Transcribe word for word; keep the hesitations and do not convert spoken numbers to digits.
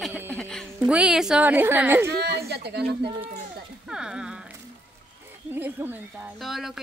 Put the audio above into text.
Guiso, Ay, ya te ganaste mi comentario. Ay. Mi comentario. Todo lo que